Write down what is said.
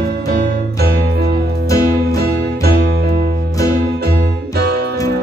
(no speech)